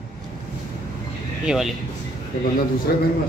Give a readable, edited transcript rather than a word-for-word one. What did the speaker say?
ये वाली। ये बंदा दूसरे।